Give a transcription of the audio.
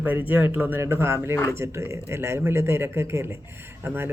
പരിചയമായിട്ടുള്ള ഒന്ന് രണ്ട് ഫാമിലി വിളിച്ചിട്ട് എല്ലാവരും വലിയ തിരക്കൊക്കെ അല്ലേ, എന്നാലും.